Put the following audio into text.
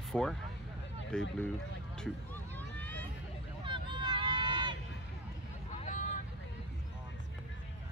4, Bay Blue 2.